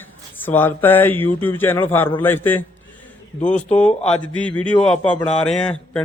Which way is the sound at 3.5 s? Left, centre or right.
Left.